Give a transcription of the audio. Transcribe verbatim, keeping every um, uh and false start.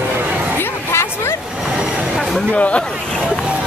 Do you have a password? No.